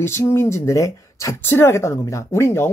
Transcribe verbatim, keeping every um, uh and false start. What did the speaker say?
식민지들의 자치를 하겠다는 겁니다. 우린 영.